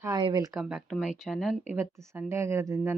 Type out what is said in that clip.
Hi, welcome back to my channel. ಇವತ್ತು Sunday ಆಗಿರೋದ್ರಿಂದ.